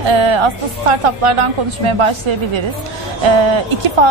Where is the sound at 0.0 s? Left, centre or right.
Right.